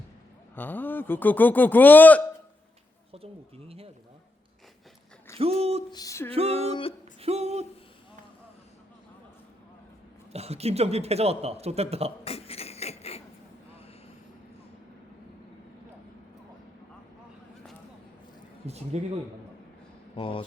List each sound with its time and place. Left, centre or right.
0.5 s speech: centre
3.1 s speech: right
5.4 s speech: right
5.9 s speech: centre
6.3 s speech: right
7.2 s a sound: right
10.3 s speech: right
12.2 s beatboxing: left
18.9 s speech: right
20.1 s speech: left